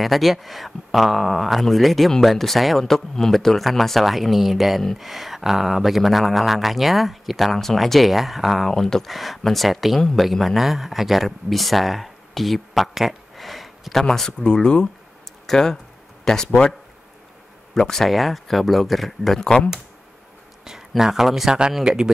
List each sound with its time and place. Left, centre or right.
0.0 s speech: centre
9.0 s speech: centre
14.4 s speech: centre
17.7 s speech: centre
20.6 s speech: centre